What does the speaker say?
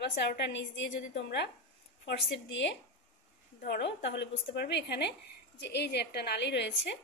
অ্যাওর্টার নিচ দিয়ে যদি তোমরা ফরসেপ দিয়ে ধরো তাহলে বুঝতে পারবে এখানে যে এই যে একটা নালী রয়েছে।